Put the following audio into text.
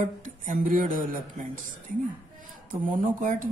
Embryo developments, ठीक है। तो मोनोकॉट।